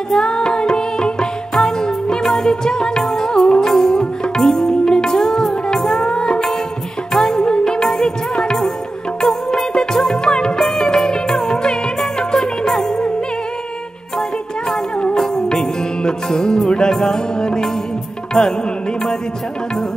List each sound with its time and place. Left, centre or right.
0.1 s music: centre
15.1 s music: centre